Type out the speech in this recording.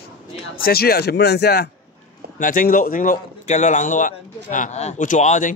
下去啊，全部人下来，来进路进路，给了人路啊，啊，有抓啊进。